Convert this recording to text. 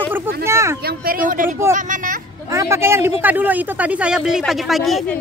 Kerupuknya. Yang piring udah dibuka mana? Ah, pakai yang dibuka dulu, itu tadi saya beli pagi-pagi.